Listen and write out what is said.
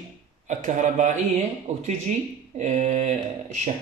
كهربائية وتجي شحن.